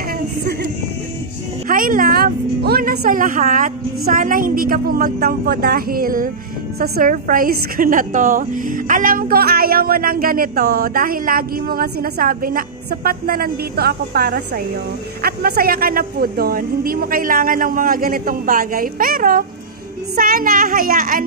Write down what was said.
Hi love! Una sa lahat, sana hindi ka po magtampo dahil sa surprise ko na to. Alam ko ayaw mo ng ganito dahil lagi mo nga sinasabi na sapat na nandito ako para sa'yo. At masaya ka na po doon. Hindi mo kailangan ng mga ganitong bagay. Pero sana hayaan